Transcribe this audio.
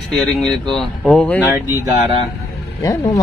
Steering wheel ko. Okay. Nardi Gara. Yan, oh.